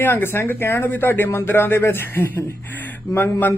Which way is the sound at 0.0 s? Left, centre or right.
Left.